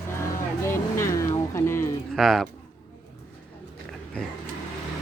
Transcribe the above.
เย็นหนาวขนาด ครับ